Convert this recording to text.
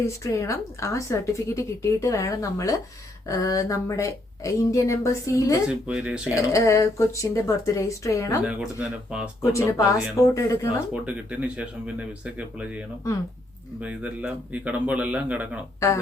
Register ചെയ്യണം. ആ certificate കിട്ടിയിട്ട് വേണം നമ്മൾ നമ്മുടെ ഇന്ത്യൻ എംബസിയിൽ പോയി രജിസ്റ്റർ ചെയ്യണം. കൊച്ചിന്റെ ബർത്ത് രജിസ്റ്റർ ചെയ്യണം. പിന്നെ കൂട്ടത്തിൽ തന്നെ പാസ്പോർട്ട് കൊച്ചിന്റെ പാസ്പോർട്ട് എടുക്കണം. പാസ്പോർട്ട് കിട്ടിയതിന് ശേഷം പിന്നെ വിസയ്ക്ക് അപ്ലൈ ചെയ്യണം. അപ്പൊ ഇതെല്ലാം ഈ കടമ്പകളെല്ലാം കടക്കണം.